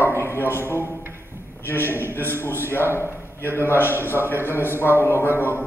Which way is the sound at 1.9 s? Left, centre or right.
Right.